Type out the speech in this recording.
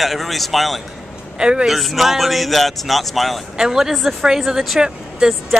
Yeah, everybody's smiling. Everybody's There's smiling. Nobody that's not smiling. And what is the phrase of the trip? This